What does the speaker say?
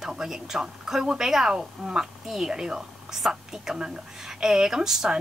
同個形狀，佢會比較密啲嘅呢個，實啲咁樣嘅。咁上。